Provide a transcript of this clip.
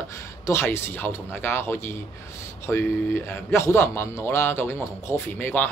都係時候同大家可以去，因為好多人問我啦，究竟我同 Coffee 咩關係？